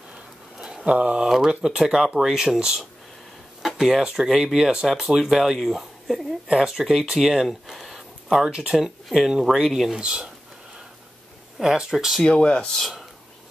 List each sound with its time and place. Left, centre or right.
0.6 s a sound: centre
0.9 s speech: centre
9.9 s speech: centre
11.6 s speech: centre
12.2 s speech: centre